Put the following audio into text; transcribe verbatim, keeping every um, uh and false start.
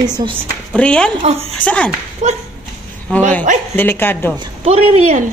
Pesos. Real? Oh. Saan? Oy, Ay. Delikado. Puri real.